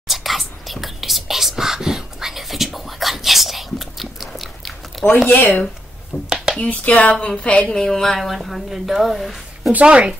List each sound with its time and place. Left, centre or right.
0.1 s whispering: centre
5.0 s a sound: centre
5.3 s speech: left
6.2 s a sound: centre
6.6 s speech: left
7.7 s speech: centre
8.2 s a woman's voice: centre
9.8 s speech: centre